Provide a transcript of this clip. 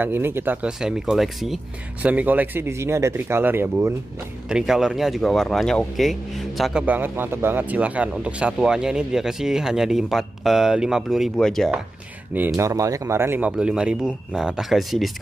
Yang ini kita ke semi koleksi. Semi koleksi di sini ada tricolor ya bun. Tricolornya juga warnanya oke, cakep banget, mantep banget. Silahkan. Untuk satuannya ini dia kasih hanya di 50.000 aja. Nih normalnya kemarin 55.000. Nah tak kasih diskon.